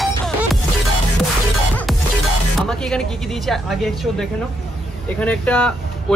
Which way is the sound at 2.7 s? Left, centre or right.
Centre.